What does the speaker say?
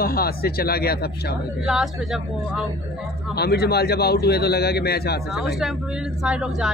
हाथ से चला गया था पेशावर के। लास्ट में जब वो आउट आमिर जमाल जब आउट हुए तो लगा कि मैच हाथ से चला उस टाइम सारे लोग जा।